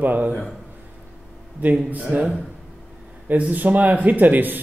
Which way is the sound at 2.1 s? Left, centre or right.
Right.